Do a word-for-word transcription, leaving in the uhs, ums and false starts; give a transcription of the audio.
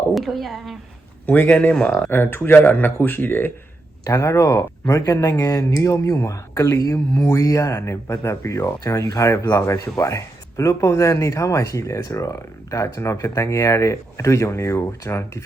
လို့ရတယ် မွေးခန်းထဲမှာအဲထူးခြားတာနှစ်ခုရှိတယ်ဒါကတော့ American နိုင်ငံ New York မြို့မှာကလေးမွေးရတာနဲ့ပတ်သက်ပြီးတော့ကျွန်တော်ယူထားတဲ့ vlog ပဲဖြစ်ပါတယ်ဘယ်လိုပုံစံအနေထားမှာရှိလဲဆိုတော့ဒါကျွန်တော်ဖြတ်သန်းခဲ့ရတဲ့အတွေ့အကြုံလေးကိုကျွန်တော်ဒီ